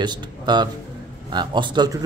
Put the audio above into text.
তার অসকালটেটরি।